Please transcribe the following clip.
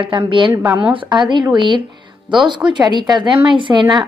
También vamos a diluir 2 cucharitas de maicena,